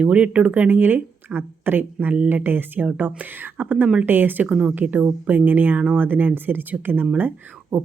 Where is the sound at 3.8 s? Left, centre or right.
Right.